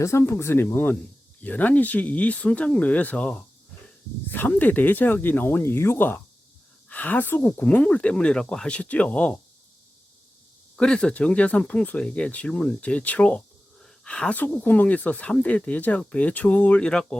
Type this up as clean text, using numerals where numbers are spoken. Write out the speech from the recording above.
재산풍스님은 연안이시 이 순장묘에서 3대 대제학이 나온 이유가 하수구 구멍물 때문이라고 하셨죠. 그래서 정재산 풍수에게 질문 제7호 하수구 구멍에서 3대 대제학 배출이라고.